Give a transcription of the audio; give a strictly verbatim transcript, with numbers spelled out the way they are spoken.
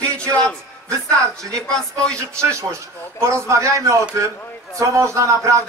Pięć lat wystarczy. Niech pan spojrzy w przyszłość. Porozmawiajmy o tym, co można naprawdę.